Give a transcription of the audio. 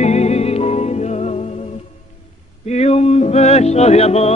Y un beso de amor.